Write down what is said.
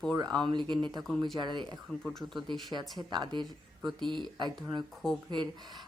আওয়ামী লীগের নেতাকর্মী যারা এখন পর্যন্ত দেশে আছে তাদের প্রতি এক ধরনের ক্ষোভের